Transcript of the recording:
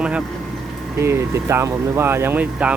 นะครับ ที่ติดตามผมหรือว่ายังไม่ติดตาม